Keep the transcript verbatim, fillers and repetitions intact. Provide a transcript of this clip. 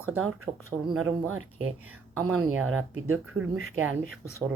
Kadar çok sorunlarım var ki aman ya Rabbi, dökülmüş gelmiş bu sorun.